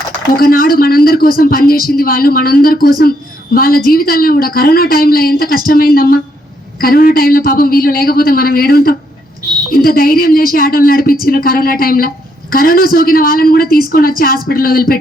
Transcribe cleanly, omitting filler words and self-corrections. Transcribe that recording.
ఒకనాడు మనందరి కోసం పనిచేసింది వాళ్ళు, మనందరి కోసం వాళ్ళ జీవితాల్లో కూడా కరోనా టైంలో ఎంత కష్టమైందమ్మా. కరోనా టైంలో పాపం వీళ్ళు లేకపోతే మనం ఏడుంటాం. ఇంత ధైర్యం చేసి ఆటోలు నడిపించారు కరోనా టైంలో. కరోనా సోకిన వాళ్ళని కూడా తీసుకొని వచ్చి హాస్పిటల్లో వదిలిపెట్టి.